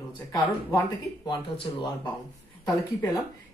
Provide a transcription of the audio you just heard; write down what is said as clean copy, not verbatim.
হচ্ছে, কারণ ওয়ানটা কি? ওয়ানটা হচ্ছে লোয়ার বাউন্ড। তাহলে কি পেলাম?